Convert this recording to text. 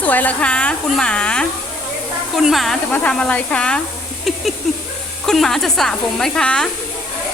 สวยเหรอคะ คุณหมา คุณหมาจะมาทำอะไรคะ คุณหมาจะสระผมไหมคะ?